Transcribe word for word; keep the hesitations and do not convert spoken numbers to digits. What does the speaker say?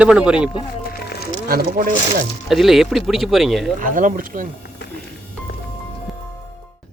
என்ன பண்ண போறீங்க இப்போ? அந்த பக்கம் கொண்டு போய் விட்டுலாங்க. அது இல்லை, எப்படி பிடிக்க போறீங்க? அதெல்லாம் பிடிச்சிக்கலாங்க.